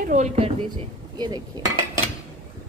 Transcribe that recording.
Role कर दीजिए। ये देखिए।